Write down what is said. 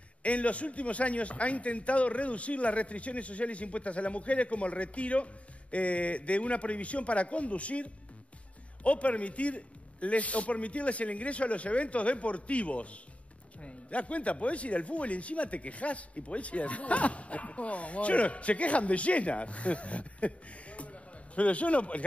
En los últimos años ha intentado reducir las restricciones sociales impuestas a las mujeres, como el retiro de una prohibición para conducir o permitirles el ingreso a los eventos deportivos. ¿Te das cuenta? Podés ir al fútbol y encima te quejás y podés ir al fútbol. Oh, se quejan de llenas. Pero yo no...